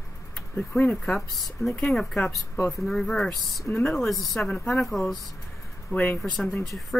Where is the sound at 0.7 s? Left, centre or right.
Left.